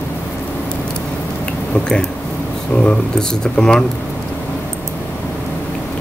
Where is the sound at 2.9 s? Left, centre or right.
Centre.